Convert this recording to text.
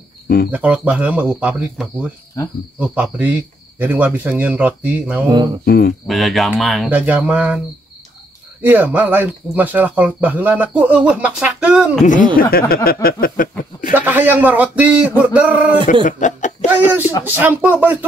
Ya kolot baheula mah pabrik mah, Gus. Hah? Oh, pabrik. Jadi wah bisa nyieun roti naon. Beda zaman. Beda zaman. Iya mah lain masalah kolot baheula ku euweuh maksakeun. Da kahayang mah roti, burger. Da ieu sampe bari.